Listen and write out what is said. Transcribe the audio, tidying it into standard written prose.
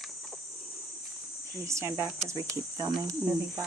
Can you stand back as we keep filming, moving back?